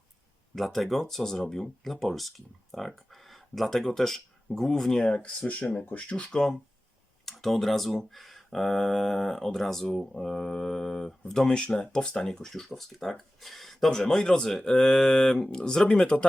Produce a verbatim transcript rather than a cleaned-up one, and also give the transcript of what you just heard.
Dlatego, co zrobił dla Polski. Tak? Dlatego też głównie jak słyszymy Kościuszko, to od razu, e, od razu e, w domyśle powstanie kościuszkowskie. Tak? Dobrze, moi drodzy, e, zrobimy to tak.